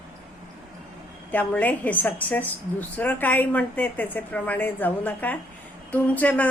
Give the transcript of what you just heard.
त्यामुळे हे सक्सेस दुसरं काही म्हणते त्याच्याप्रमाणे जाऊ नका. तुमचे.